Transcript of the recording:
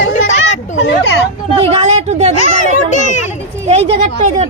দুই গালে একটু দে, দুই গালে একটু। এই জায়গাটা, এই জায়গাটা।